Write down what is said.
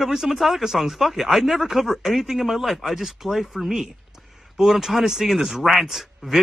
Covering some Metallica songs. Fuck it. I never cover anything in my life. I just play for me. But what I'm trying to say in this rant video.